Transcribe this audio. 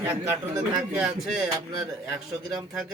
এক কার্টুনে থাকে আছে আপনার 100 গ্রাম থাকে।